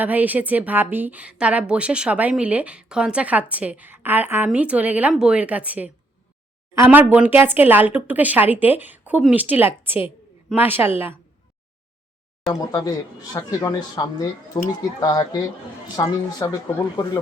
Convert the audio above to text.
ভাই এসেছে, ভাবি, তারা বসে সবাই মিলে খঞ্চা খাচ্ছে, আর আমি চলে গেলাম বউয়ের কাছে। আমার বোনকে আজকে লাল টুকটুকে শাড়িতে খুব মিষ্টি লাগছে, মাশাল্লাহ। মোতাবেক সাক্ষীগণের সামনে তুমি কি তাহাকে স্বামী হিসাবে কবুল করিল?